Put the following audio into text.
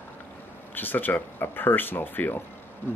Just such a personal feel.